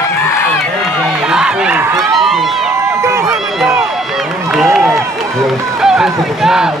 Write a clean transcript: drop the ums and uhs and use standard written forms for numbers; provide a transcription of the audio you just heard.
Go, Herman, go! Will take the baton.